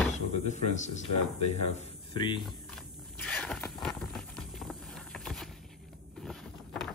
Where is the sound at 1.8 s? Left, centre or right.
Centre.